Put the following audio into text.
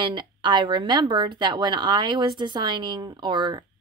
And I remembered that when I was designing or